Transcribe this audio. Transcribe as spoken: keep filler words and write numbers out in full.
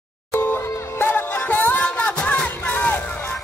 Pero que se oiga fuerte.